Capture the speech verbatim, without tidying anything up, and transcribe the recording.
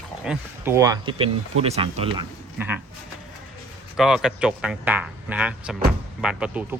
ของตัวที่เป็นผู้โดยสารตอนหลังนะฮะ ก็กระจกต่างๆนะฮะสำหรับบานประตูทุก